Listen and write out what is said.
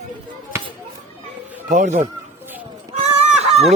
Pardon.